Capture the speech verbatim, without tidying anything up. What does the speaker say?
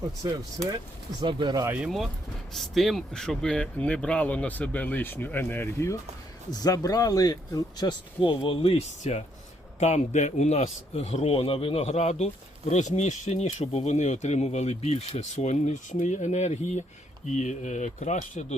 Оце все забираємо з тим, щоб не брало на себе лишню енергію. Забрали частково листя там, де у нас грона винограду розміщені, щоб вони отримували більше сонячної енергії і е, краще.